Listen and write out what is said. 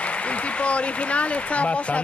Un tipo original, esta Bastante.